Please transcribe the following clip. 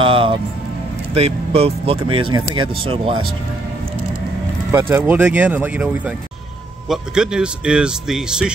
They both look amazing. I think I had the soba last year. But we'll dig in and let you know what we think. Well, the good news is the sushi